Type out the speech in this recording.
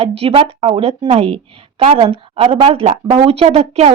अजिबात आवडत नाही, कारण अरबाजला भाऊच्या धक्क्यावर.